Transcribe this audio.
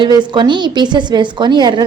వేసుకొని ఈ పీసెస్ వేసుకొని ఎర్రగా.